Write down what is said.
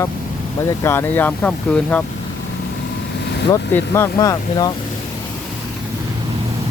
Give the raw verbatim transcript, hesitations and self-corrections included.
บรรยากาศในยามค่ำคืนครับ รถติดมากๆพี่น้อง